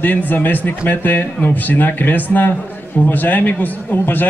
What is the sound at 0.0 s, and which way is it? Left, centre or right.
A man's voice, left.